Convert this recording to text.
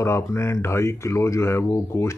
और आपने 2.5 किलो जो है वो गोश्त।